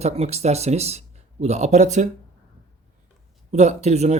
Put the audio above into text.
Takmak isterseniz bu da aparatı. Bu da televizyona.